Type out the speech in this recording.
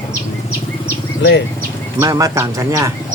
เลย มาตามสัญญา